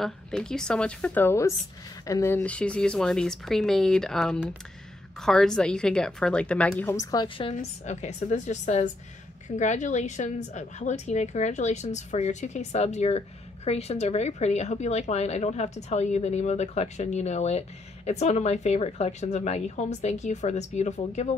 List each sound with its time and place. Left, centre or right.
0.0 s speech: centre
7.5 s a woman's voice: left